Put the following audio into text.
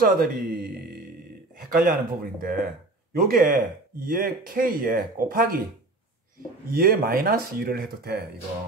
자들이 헷갈려하는 부분인데, 요게 2의 k에 곱하기 2의 마이너스 2를 해도 돼. 이거.